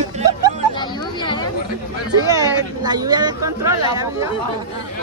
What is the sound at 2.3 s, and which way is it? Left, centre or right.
Speech, centre.